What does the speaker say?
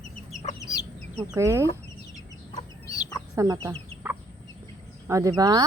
Okay. Sa mata. O, di ba?